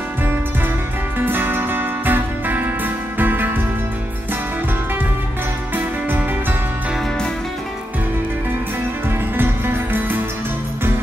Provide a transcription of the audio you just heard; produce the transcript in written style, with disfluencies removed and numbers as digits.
(no speech)